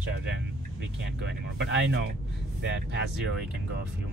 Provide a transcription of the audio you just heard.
Then we can't go anymore. But I know that past zero you can go a few.